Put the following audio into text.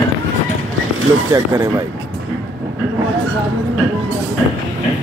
Look check करें bike.